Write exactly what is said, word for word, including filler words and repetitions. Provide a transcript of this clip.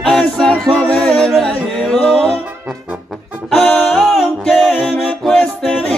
A esa joven la llevo, aunque me cueste.